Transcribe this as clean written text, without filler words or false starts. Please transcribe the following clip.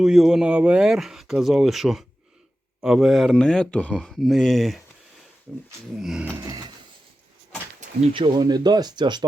Його на АВР. Казали, що АВР не того, нічого не дасть. Ця.